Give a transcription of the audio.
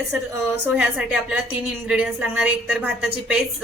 So ह्यासाठी आपल्याला तीन इन्ग्रेडियंट्स लागणार आहे. एक तर भाताची पेज.